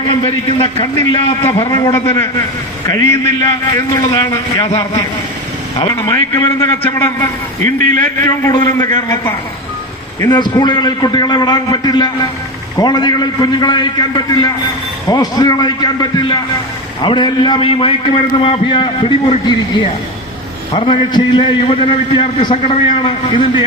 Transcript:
ഭരിക്കുന്ന കണ്ണില്ലാത്ത ഭരണകൂടത്തിന് കഴിയുന്നില്ല എന്നുള്ളതാണ് യാഥാർത്ഥ്യം. അതാണ് മയക്കുമരുന്ന് കച്ചവടം ഇന്ത്യയിൽ ഏറ്റവും കൂടുതൽ ഇന്ന് കേരളത്താണ്. ഇന്ന് സ്കൂളുകളിൽ കുട്ടികളെ വിടാൻ പറ്റില്ല, കോളേജുകളിൽ കുഞ്ഞുങ്ങളെ അയക്കാൻ പറ്റില്ല, ഹോസ്റ്റലുകൾ അയക്കാൻ പറ്റില്ല. അവിടെയെല്ലാം ഈ മയക്കുമരുന്ന് മാഫിയ പിടിമുറുക്കിയിരിക്കുക. ഭരണകക്ഷിയിലെ യുവജന വിദ്യാർത്ഥി സംഘടനയാണ് ഇതിന്റെ.